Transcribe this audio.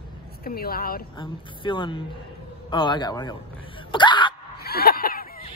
It's gonna be loud. I'm feeling... Oh, I got one. I got one.